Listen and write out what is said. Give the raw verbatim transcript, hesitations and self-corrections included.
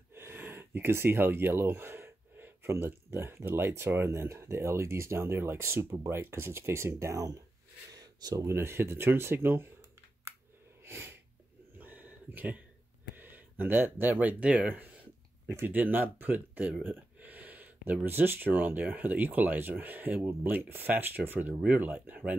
You can see how yellow from the, the, the lights are, and then the L E Ds down there like super bright 'cause it's facing down. So we're gonna hit the turn signal. Okay. And that, that right there, if you did not put the, the resistor on there, the equalizer, it will blink faster for the rear light. Right